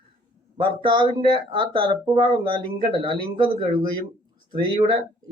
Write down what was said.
ഭർത്താവിന്റെ ആ തലപ്പ് ഭാഗം, ആ ലിംഗം ഉണ്ടല്ലോ, ആ ലിംഗം ഒന്ന് കഴുകുകയും സ്ത്രീയുടെ